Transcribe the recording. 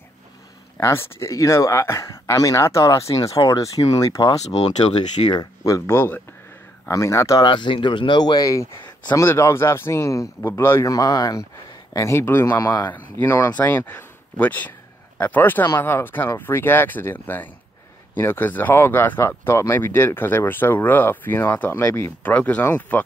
You know, I mean, I thought I seen as hard as humanly possible until this year with Bullet. I mean, I thought I seen, there was no way, some of the dogs I've seen would blow your mind, and he blew my mind. You know what I'm saying? Which, at first time I thought it was kind of a freak accident thing. You know, because the hog guy thought maybe he did it because they were so rough. You know, I thought maybe he broke his own fucking